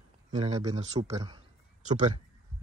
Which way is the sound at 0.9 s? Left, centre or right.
Right.